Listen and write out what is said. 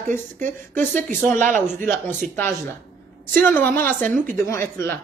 Que ceux qui sont là, là aujourd'hui, là, ont cet âge-là. Sinon, normalement, là, c'est nous qui devons être là.